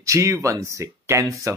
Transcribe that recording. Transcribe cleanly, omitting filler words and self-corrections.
जीवन से कैंसर।